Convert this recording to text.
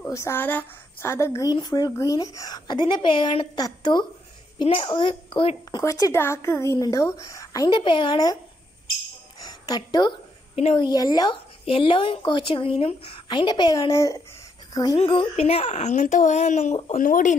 സാധാ green, full green, അതിന്റെ പേരാണ് തത്തു. പിന്നെ ഒരു കുറച്ച് ഡാർക്ക് ഗ്രീൻ ഉണ്ടാവും, അതിന്റെ പേരാണ് തട്ടു. പിന്നെ ഒരു യെല്ലോയും കുറച്ച് ഗ്രീനും, അതിന്റെ പേരാണ് റിങ്കു. പിന്നെ അങ്ങനത്തെ ഒന്നുകൂടി.